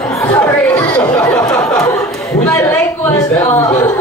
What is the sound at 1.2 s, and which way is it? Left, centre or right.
Speech, centre.